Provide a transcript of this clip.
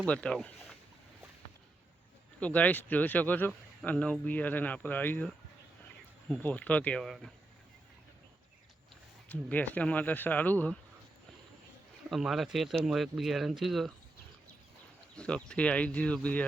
બતાવું. તો ગાઈસ, જોઈ શકો છો, આ નવું બિયારણ આપણે આવી ગયું. ભોતો કહેવાનું, ભેંસા માટે સારું છે. અમારા ખેતરમાં એક બિયારણ થઈ ગયું, ચોકથી આવી ગયું બિયારણ.